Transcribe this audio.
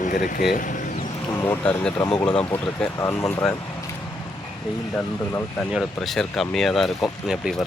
இங்கே இருக்குது மோட்டார், இங்கே ட்ரம்முக்குள்ளே தான் போட்டிருக்கேன். ஆன் பண்ணுறேன். வெயில் டல்ன்றதுனால தண்ணியோட ப்ரெஷர் கம்மியாக தான் இருக்கும். எப்படி வருது?